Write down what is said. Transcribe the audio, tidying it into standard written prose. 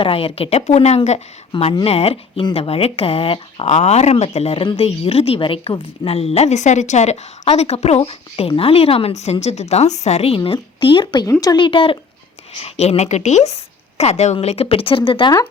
ராயர்கிட்ட போனாங்க. மன்னர் இந்த வழக்கை ஆரம்பத்துல இருந்து இறுதி வரைக்கும் நல்லா விசாரிச்சாரு. அதுக்கப்புறம் தெனாலிராமன் செஞ்சது தான் சரின்னு தீர்ப்பையும் சொல்லிட்டாரு. என்ன குட்டீஸ், கதை உங்களுக்கு பிடிச்சிருந்ததா?